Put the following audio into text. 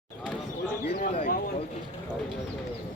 गेलेला आहे.